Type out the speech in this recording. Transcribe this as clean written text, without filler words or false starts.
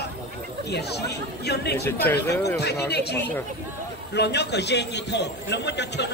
Tiam sis yog nej tsis npaj ib co koob thaij thiab nej tsis los nyob kom ze ces thaum lawv muab cov chaw no.